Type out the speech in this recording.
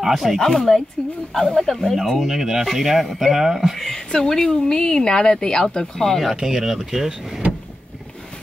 I say I'm a leg to you. I look like a leg to you. No, nigga, did I say that? What the hell? So what do you mean now that they out the car? Yeah, I can't get another kiss.